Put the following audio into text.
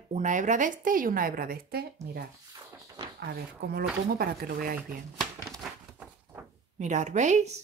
Una hebra de este y una hebra de este. Mirad. A ver cómo lo pongo para que lo veáis bien. Mirad, ¿veis?